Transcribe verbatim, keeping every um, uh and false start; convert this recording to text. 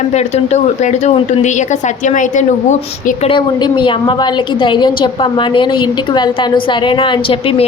పెడుతుంటూ పెడుతూ ఉంటుంది. ఇక సత్యం అయితే నువ్వు ఇక్కడే ఉండి మీ అమ్మ వాళ్ళకి ధైర్యం చెప్పమ్మా, నేను ఇంటికి వెళ్తాను సరేనా అని చెప్పి.